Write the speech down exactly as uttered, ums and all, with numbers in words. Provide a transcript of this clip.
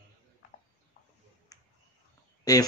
A.